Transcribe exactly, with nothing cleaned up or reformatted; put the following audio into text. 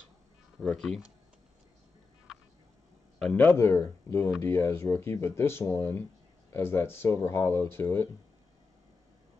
Rookie. Another Lewin Diaz rookie, but this one has that silver hollow to it.